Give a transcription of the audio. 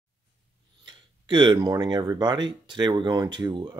Good morning, everybody. Today we're going to